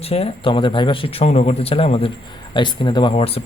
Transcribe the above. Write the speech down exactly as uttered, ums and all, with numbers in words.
তো আমাদের viva sheet সংগ্রহ করতে চাইলে আমাদের স্ক্রিনে দেওয়া হোয়াটসঅ্যাপ।